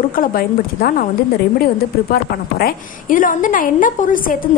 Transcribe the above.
பொருட்களை பயன்படுத்தி தான் நான் வந்து இந்த ரெமெடி வந்து ப்ரிப்பேர் பண்ண போகிறேன். இதில் வந்து நான் என்ன பொருள் சேர்த்து இந்த